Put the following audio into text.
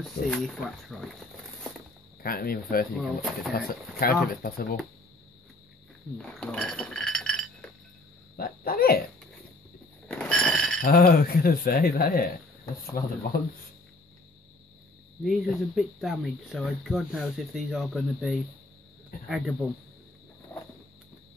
See if that's right. Can't even first if it's possible. Count if it's possible. Oh God. That it? Oh, I was gonna say, that it? That's smell the box. These was a bit damaged, so God knows if these are going to be edible.